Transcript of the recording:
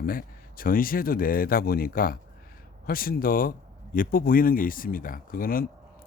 전시에도 내다 보니까 훨씬 더 예뻐 보이는 게 있습니다. 그거는